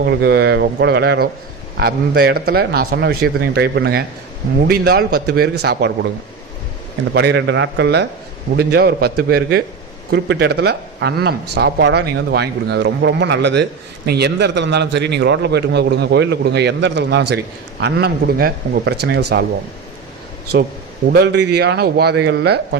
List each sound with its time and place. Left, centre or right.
0.0 s speech: right
7.1 s speech: right
21.1 s speech: right